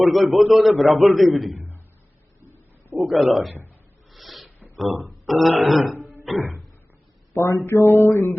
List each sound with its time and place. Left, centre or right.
0.0 s a man's voice: centre
1.5 s beatboxing: right
2.4 s a sound: right
3.0 s a man's voice: centre
4.1 s a sound: centre
4.8 s a man's voice: centre
6.3 s music: centre
7.3 s speech: left
7.6 s music: left